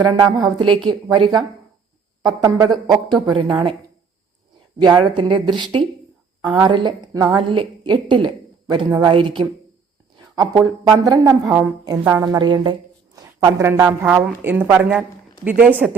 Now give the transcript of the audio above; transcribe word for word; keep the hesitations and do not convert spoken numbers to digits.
പന്ത്രണ്ടാം ഭാവത്തിലേക്ക് വരിക പത്തൊമ്പത് ഒക്ടോബറിനാണ്. വ്യാഴത്തിന്റെ ദൃഷ്ടി ആറില്, നാലില്, എട്ടില് വരുന്നതായിരിക്കും. അപ്പോൾ പന്ത്രണ്ടാം ഭാവം എന്താണെന്നറിയണ്ടേ? പന്ത്രണ്ടാം ഭാവം എന്ന് പറഞ്ഞാൽ വിദേശത്തെ.